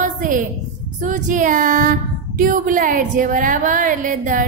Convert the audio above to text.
હશે. શું છે આ? ટ્યુબલાઇટ છે, બરાબર? એટલે.